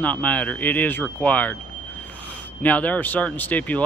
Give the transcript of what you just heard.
Not matter. It is required. Now, there are certain stipulations.